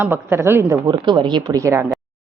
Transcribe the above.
பக்தர்கள் இந்த ஊருக்கு வருகை புரிகிறாங்க.